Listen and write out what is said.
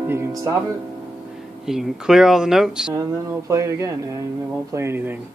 You can stop it, you can clear all the notes, and then we'll play it again, and it won't play anything.